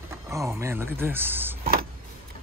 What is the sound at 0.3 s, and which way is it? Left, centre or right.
Speech, centre.